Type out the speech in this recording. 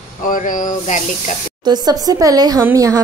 और गार्लिक का। तो सबसे पहले हम यहाँ।